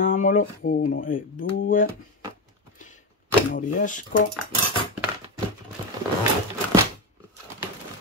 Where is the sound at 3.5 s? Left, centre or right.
Left.